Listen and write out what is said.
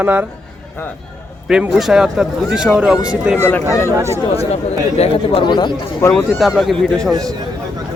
থানার প্রেম গোসাই অর্থাৎ গুজি শহরে অবস্থিত এই মেলাটা দেখতে পাচ্ছেন। আপনাদেরকে দেখাতে পারবো না, পরবর্তীতে আপনাকে ভিডিও।